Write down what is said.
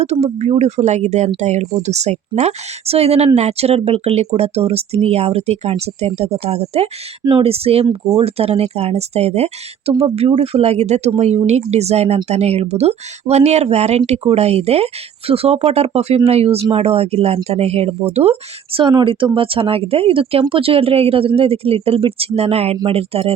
ತುಂಬ ಬ್ಯೂಟಿಫುಲ್ ಆಗಿದೆ ಅಂತ ಹೇಳ್ಬೋದು ಸೆಟ್ನ. ಸೊ ಇದನ್ನು ನ್ಯಾಚುರಲ್ ಬೆಳಕಲ್ಲಿ ಕೂಡ ತೋರಿಸ್ತೀನಿ, ಯಾವ ರೀತಿ ಕಾಣಿಸುತ್ತೆ ಅಂತ ಗೊತ್ತಾಗುತ್ತೆ. ನೋಡಿ, ಸೇಮ್ ಗೋಲ್ಡ್ ಥರನೇ ಕಾಣಿಸ್ತಾ ಇದೆ. ತುಂಬ ಬ್ಯೂಟಿಫುಲ್ ಆಗಿದೆ, ತುಂಬ ಯೂನಿಕ್ ಡಿಸೈನ್ ಅಂತಾನೆ ಹೇಳ್ಬೋದು. 1 ಇಯರ್ ವ್ಯಾರಂಟಿ ಕೂಡ ಇದೆ. ಸೋಪ್ ವಾಟರ್ ಪರ್ಫ್ಯೂಮ್ನ ಯೂಸ್ ಮಾಡೋ ಹಾಗಿಲ್ಲ ಅಂತಾನೆ ಹೇಳ್ಬೋದು. ಸೊ ನೋಡಿ, ತುಂಬ ಚೆನ್ನಾಗಿದೆ. ಇದು ಕೆಂಪು ಜ್ಯುವೆಲ್ರಿ ಆಗಿರೋದ್ರಿಂದ ಇದಕ್ಕೆ ಲಿಟಲ್ ಬಿಟ್ ಚಿನ್ನನ ಆ್ಯಡ್ ಮಾಡಿರ್ತಾರೆ.